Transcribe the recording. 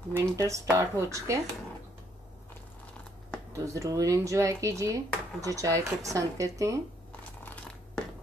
Winter start हो चुका है, तो ज़रूर एंजॉय कीजिए जो चाय को पसंद करते हैं।